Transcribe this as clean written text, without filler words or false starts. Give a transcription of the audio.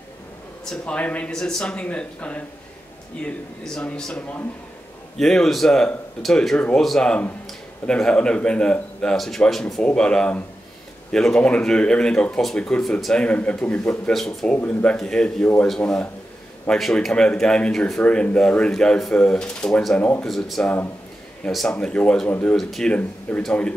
To play, I mean, is it something that kind of is on your sort of mind? Yeah, it was. To tell you the truth, it was. I've never been in that situation before, but yeah, look, I wanted to do everything I possibly could for the team and put my best foot forward. But in the back of your head, you always want to make sure you come out of the game injury free and ready to go for Wednesday night, because it's something that you always want to do as a kid, and every time you get